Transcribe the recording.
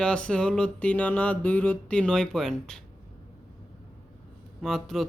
আছে হলো 3 আনা 2 রত্তি 9 পয়েন্ট, মাত্র।